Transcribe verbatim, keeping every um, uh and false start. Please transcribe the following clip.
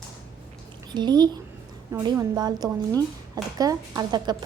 ಇಲ್ಲಿ ನೋಡಿ, ಒಂದು ಬೌಲ್ ತೊಗೊಂಡಿನಿ. ಅದಕ್ಕೆ ಅರ್ಧ ಕಪ್.